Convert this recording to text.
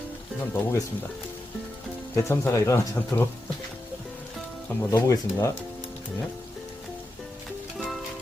우선 넣어보겠습니다. 대참사가 일어나지 않도록 한번 넣어보겠습니다. 그러면.